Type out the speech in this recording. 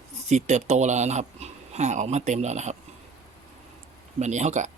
สิเติบโตแล้วนะครับ ฮากออกมาเต็มแล้วนะครับ บัดนี้เฮาก็